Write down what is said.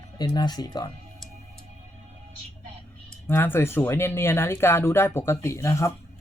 เล่นหน้า4ก่อน งานสวยๆ เนียนๆนาฬิกาดูได้ปกตินะครับ